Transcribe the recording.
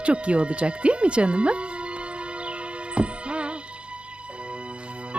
Çok iyi olacak değil mi canım? Ha?